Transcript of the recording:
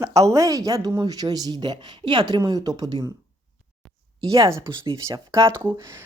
Але я думаю, що зійде. Я отримаю топ-1. Я запустився в катку.